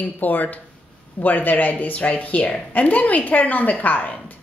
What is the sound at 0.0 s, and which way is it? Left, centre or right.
A woman's voice, left.